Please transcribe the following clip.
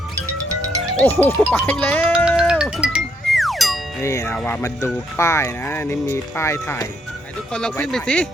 โอ้โหไปแล้ว นี่นะว่ามาดูป้ายนะนี่มีป้ายถ่ายไหนทุกคนลองขึ้นไปสิ